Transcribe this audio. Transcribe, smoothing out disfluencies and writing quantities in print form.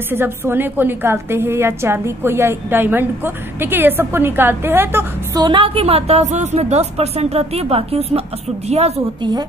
जैसे जब सोने को निकालते हैं या चांदी को या डायमंड को, ठीक है, ये सब को निकालते हैं तो सोना की मात्रा जो उसमें 10% रहती है, बाकी उसमें अशुद्धियां जो होती है।